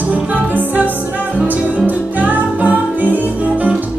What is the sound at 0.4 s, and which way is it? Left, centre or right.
Music, right.